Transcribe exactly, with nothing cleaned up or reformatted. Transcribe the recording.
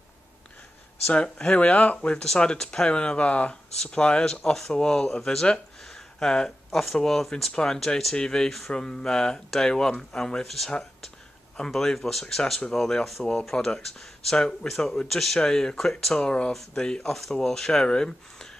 So here we are, we've decided to pay one of our suppliers, Off The Wall, a visit. Uh, Off The Wall have been supplying J T V from uh, day one, and we've just had unbelievable success with all the Off The Wall products. So we thought we'd just show you a quick tour of the Off The Wall showroom.